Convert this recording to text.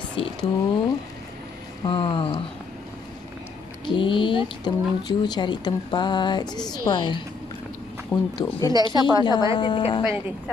Tasik tu. Ha. Okey, kita menuju cari tempat sesuai untuk Relax, sabar, sabar. Nanti dekat depan nanti.